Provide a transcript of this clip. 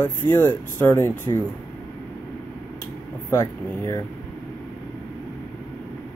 I feel it starting to affect me here.